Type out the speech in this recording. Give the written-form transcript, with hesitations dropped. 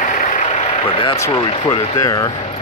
But that's where we put it there.